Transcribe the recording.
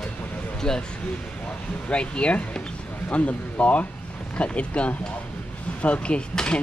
Just right here on the bar, because it's gonna focus.